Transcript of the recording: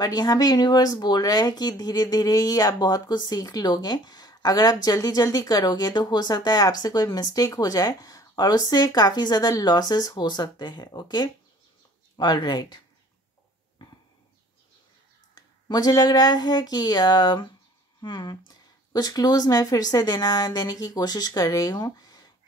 But यहाँ पे universe बोल रहा है कि धीरे धीरे ही आप बहुत कुछ सीख लोगे। अगर आप जल्दी जल्दी करोगे तो हो सकता है आपसे कोई मिस्टेक हो जाए और उससे काफ़ी ज़्यादा लॉसेस हो सकते हैं। Okay, all right, मुझे लग रहा है कि कुछ क्लूज़ मैं फिर से देने की कोशिश कर रही हूँ।